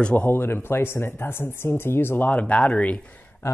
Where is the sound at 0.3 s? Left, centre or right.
Left.